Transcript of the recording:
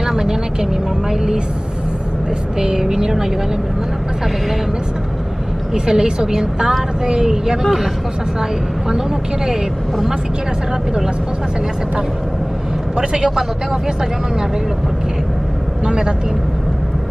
En la mañana que mi mamá y Liz vinieron a ayudarle a mi hermana pues a arreglar la mesa y se le hizo bien tarde y ya ven que las cosas hay, cuando uno quiere, por más que quiere hacer rápido las cosas, se le hace tarde. Por eso yo cuando tengo fiesta yo no me arreglo porque no me da tiempo.